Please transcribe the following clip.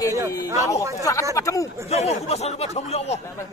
Ya Allah, kuserahkan kepadamu. Ya Allah, ku pasrahkan kepadamu ya Allah.